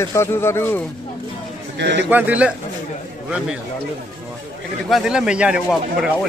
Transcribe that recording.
သီထူ သီထူ, ယကဒုးကွၢ်သုလၢ ယကဒုးကွၢ်သုလၢမဲာ်ညါန့ၣ် အိၣ်မတၤတဂၤအိၣ်